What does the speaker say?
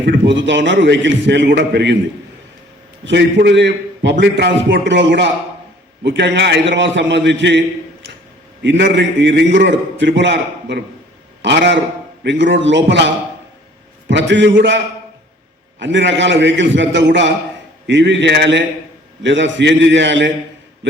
Benefit పొందుతూ ఉన్నారు. Vehicle sale కూడా పెరిగింది. సో ఇప్పుడు పబ్లిక్ ట్రాన్స్పోర్ట్లో కూడా ముఖ్యంగా హైదరాబాద్ సంబంధించి ఇన్నర్ రింగ్, ఈ ring road RRR మరి RR ring road లోపల ప్రతిదీ కూడా అన్ని రకాల వెహికల్స్ అంతా కూడా ఈవీ చేయాలి, లేదా సిఎన్జి చేయాలి.